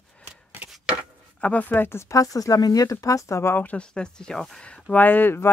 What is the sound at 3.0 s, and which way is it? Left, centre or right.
Speech, left.